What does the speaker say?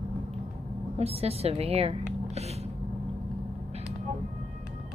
What's this over here?